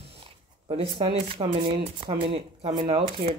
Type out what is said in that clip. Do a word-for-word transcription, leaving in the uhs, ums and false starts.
But the sun is coming in, coming, coming out here.